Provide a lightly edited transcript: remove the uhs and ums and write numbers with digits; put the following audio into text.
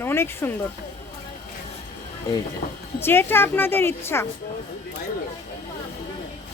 অনেক সুন্দর। এই যে। যেটা আপনাদের ইচ্ছা।